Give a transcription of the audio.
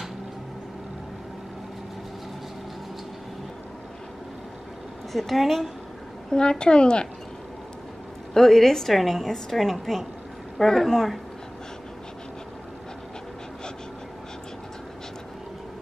Is it turning? Not turning yet. Oh, it is turning. It's turning pink. Rub it more.